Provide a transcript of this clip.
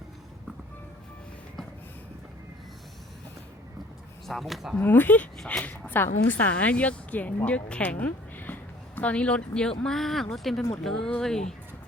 3 องศา อุ๊ย 3 องศา 3 องศาเยือกเย็นเยือกแข็ง ตอนนี้รถเยอะมาก รถเต็มไปหมดเลย